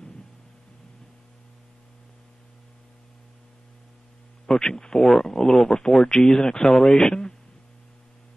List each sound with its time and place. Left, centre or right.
4.5 s speech: centre